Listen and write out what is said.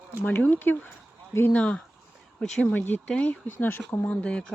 Малюнків. Війна очима дітей. Ось наша команда, яка.